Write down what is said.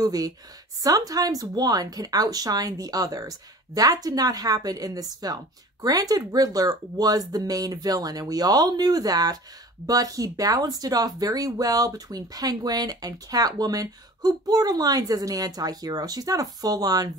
Movie, sometimes one can outshine the others. That did not happen in this film. Granted, Riddler was the main villain, and we all knew that, but he balanced it off very well between Penguin and Catwoman, who borderlines as an anti-hero. She's not a full-on